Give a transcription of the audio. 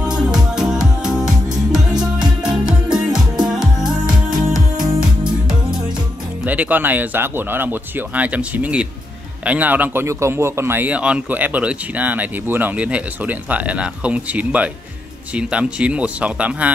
Đấy thì con này giá của nó là 1.290.000. Anh nào đang có nhu cầu mua con máy Onkyo FRX9A này thì vui lòng liên hệ số điện thoại là 097 989 1682.